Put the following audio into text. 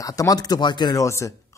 حتى ما تكتب هاي كل الهوسه.